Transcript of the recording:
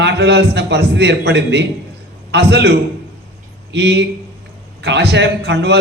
మాట్లాడాల్సిన పరిస్థితి ఏర్పడింది. అసలు ఈ కాషాయం కండువాలు.